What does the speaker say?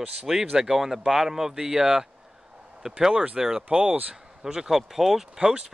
Those sleeves that go on the bottom of the pillars there, the poles, those are called post.